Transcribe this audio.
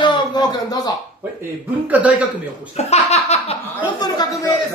ゴー君どうぞ。はい、文化大革命を起こした。本当の革命です。